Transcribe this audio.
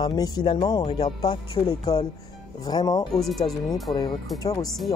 Mais finalement, on ne regarde pas que l'école. Vraiment, aux États-Unis, pour les recruteurs aussi,